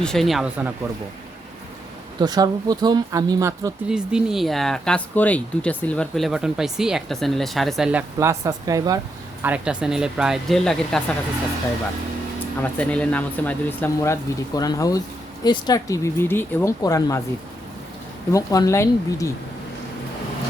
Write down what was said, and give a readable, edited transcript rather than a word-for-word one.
বিষয় নিয়ে আলোচনা করব। তো সর্বপ্রথম আমি মাত্র 30 দিন কাজ করেই দুইটা silver play button পাইছি। একটা চ্যানেলে 4.5 লাখ প্লাস সাবস্ক্রাইবার, আর একটা চ্যানেলে প্রায় 1.5 লাখের কাছাকাছি সাবস্ক্রাইবার। আমার চ্যানেলের নাম হচ্ছে মাইদুল ইসলাম Murad, BD Quran house, star TV BD এবং কোরআন মাজিদ এবং অনলাইন বিডি।